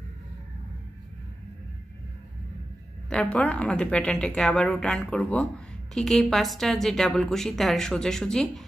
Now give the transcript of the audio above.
তারপর আমাদের প্যাটার্নটাকে আবারও টার্ন করব। ঠিক এই পাঁচটা যে ডাবল ক্রোশি তার সোজাসুজি।